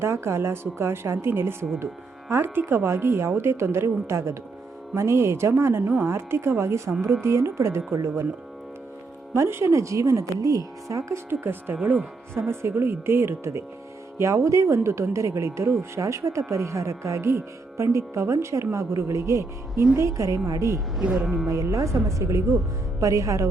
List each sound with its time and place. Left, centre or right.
0.0 s a woman's voice: right
9.3 s speech: right
11.3 s speech: right
12.3 s a woman's voice: right
23.0 s speech: right